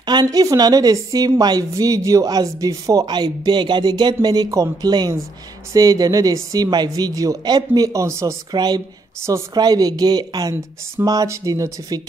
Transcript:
And if una no dey see my video as before, I beg, I dey get many complaints say dem no dey see my video. Help me unsubscribe, subscribe again, and smash the notification.